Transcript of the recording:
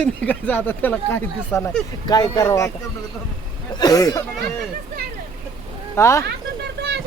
निघायचं आता त्याला काय दिसा नाही, काय करावं आता? हा.